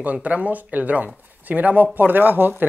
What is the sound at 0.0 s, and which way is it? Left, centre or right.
Speech, right.